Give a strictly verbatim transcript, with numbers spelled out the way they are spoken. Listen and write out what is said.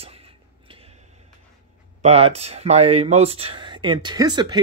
But my most anticipated